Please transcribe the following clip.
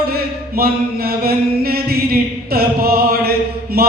മന്നവനെതിരിട്ട പാട്.